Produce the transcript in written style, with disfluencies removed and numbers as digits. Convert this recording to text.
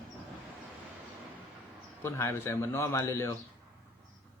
คนหายไปไสหมดน้อ มาเร็วๆ